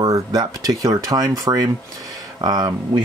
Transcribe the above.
that particular time frame. We